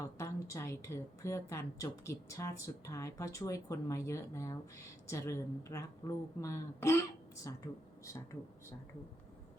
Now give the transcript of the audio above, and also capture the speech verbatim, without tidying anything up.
ตั้งใจเถิดเพื่อการจบกิจชาติสุดท้ายเพราะช่วยคนมาเยอะแล้ว เจริญรักลูกมาก สาธุ สาธุ สาธุ